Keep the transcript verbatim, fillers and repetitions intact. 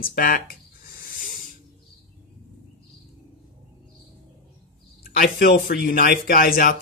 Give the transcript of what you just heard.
Back. I feel for you knife guys out